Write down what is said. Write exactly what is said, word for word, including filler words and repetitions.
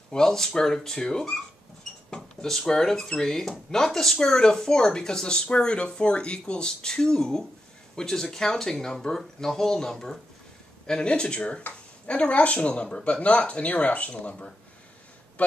Well, the square root of two, the square root of three, not the square root of four, because the square root of four equals two, which is a counting number and a whole number, and an integer, and a rational number, but not an irrational number.